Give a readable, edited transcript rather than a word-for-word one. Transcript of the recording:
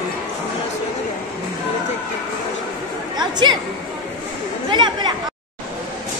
Şunlara söyle de böyle tek tek uğraşma. Yalçın. Böyle böyle.